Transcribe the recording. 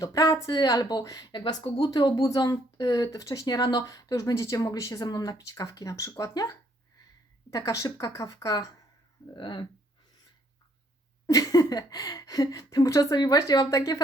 Do pracy, albo jak Was koguty obudzą wcześniej rano, to już będziecie mogli się ze mną napić kawki na przykład, nie? Taka szybka kawka. Bo czasami właśnie mam takie